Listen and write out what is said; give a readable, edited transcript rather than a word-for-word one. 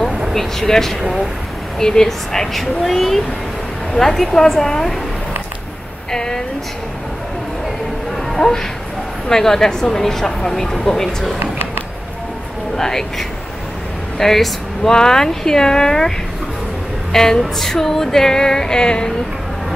Which you guys know, it is actually Lucky Plaza. And oh my god, there's so many shops for me to go into. Like, there is one here and two there and